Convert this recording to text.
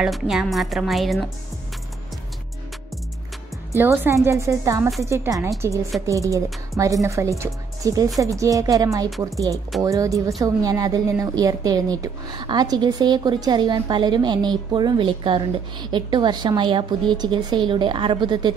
ഞാൻ മാത്രമായിരുന്നു. ലോസ് ആഞ്ചൽസിൽ താമസിച്ചിട്ടാണ് ചികിത്സ തേടിയത്. മരുന്ന് ഫലിച്ചു. ചികിത്സ വിജയകരമായി പൂർത്തിയായി. ഓരോ ദിവസവും ഞാൻ അതിൽ നിന്ന് ഉയർത്തെഴുന്നേറ്റു. ആ ചികിത്സയെക്കുറിച്ച് അറിയുവാൻ പലരും എന്നെ ഇപ്പോഴും വിളിക്കാറുണ്ട്. 8 വർഷമായി ആ പുതിയ ചികിത്സയിലൂടെ അർബുദത്തെ.